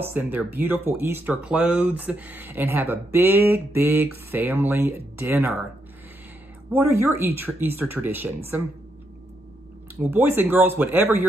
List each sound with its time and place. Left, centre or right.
0.0 s speech: centre
6.7 s speech: centre
9.9 s speech: centre